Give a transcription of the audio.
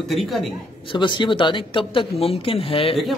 तरीका नहीं है। सर बस ये बता दें कब तक मुमकिन है? देखिए।